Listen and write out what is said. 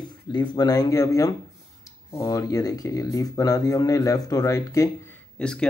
Leaf बनाएंगे अभी हम। और ये देखिए ये लीफ बना दी हमने लेफ्ट और राइट के। इसके।